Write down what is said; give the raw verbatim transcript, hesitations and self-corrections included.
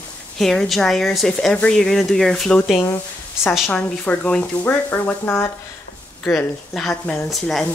Hair dryer. So if ever you're gonna do your floating session before going to work or whatnot, girl, lahat meron sila. And